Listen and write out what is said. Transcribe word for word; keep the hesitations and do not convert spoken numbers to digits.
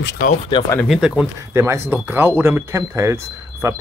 Strauch, der auf einem Hintergrund, der meistens noch grau oder mit Chemtrails.